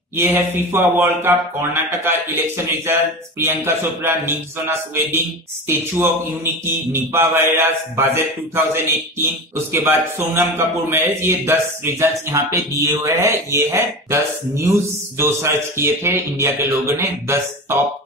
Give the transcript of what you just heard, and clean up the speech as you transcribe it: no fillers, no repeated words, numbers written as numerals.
ये है FIFA World Cup, Karnataka election result, Priyanka Chopra, Nick Jonas wedding, Statue of Unity, Nipah virus, budget 2018, उसके बाद Sonam Kapoor marriage. ये 10 results यहाँ पे दिए हुए हैं। ये है 10 न्यूज जो सर्च किए थे इंडिया के लोगों ने, 10 टॉप।